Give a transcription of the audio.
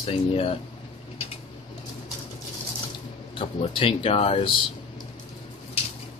Thing yet. A couple of tank guys.